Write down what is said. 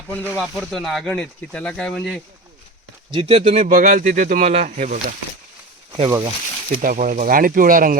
आपण जो वापरतो ना अगणित, की त्याला काय म्हणजे जिथे तुम्ही बघाल तिथे तुम्हाला हे बघा, हे बघा सीताफळ बघा आणि पिवळा रंग.